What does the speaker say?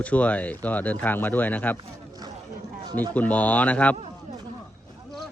ช่วยก็เดินทางมาด้วยนะครับ มีคุณหมอนะครับ